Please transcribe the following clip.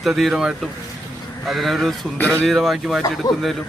തീരമായിട്ടും അതിനൊരു സുന്ദര തീരമാക്കി മാറ്റിയെടുക്കുന്നതിലും.